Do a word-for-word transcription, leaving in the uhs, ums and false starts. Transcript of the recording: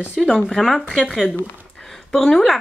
Dessus, donc vraiment très très doux. Pour nous, la